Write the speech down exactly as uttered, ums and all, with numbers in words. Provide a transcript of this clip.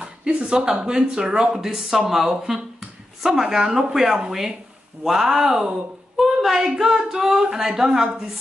This is what I'm going to rock this summer. Summer ga-anọkwa ya nwee. Wow, oh my God, oh. And I don't have this.